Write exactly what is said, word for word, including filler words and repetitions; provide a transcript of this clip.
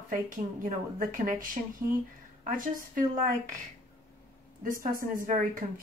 Faking, you know, the connection here. I just feel like this person is very confused.